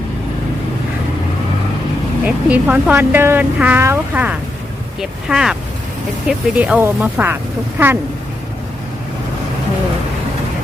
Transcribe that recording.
เอสพีพรพรเดินเท้าค่ะ เก็บภาพเป็นคลิปวิดีโอมาฝากทุกท่าน นี่